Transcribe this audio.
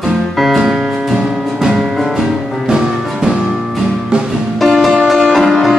(no speech)